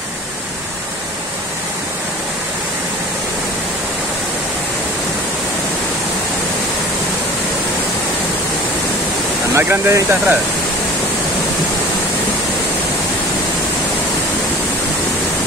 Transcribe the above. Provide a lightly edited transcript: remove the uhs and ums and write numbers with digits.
La más grande es esta atrás.